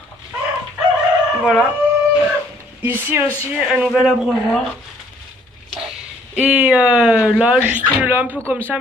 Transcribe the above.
Voilà. Ici aussi, un nouvel abreuvoir. Et là, juste une lampe comme ça.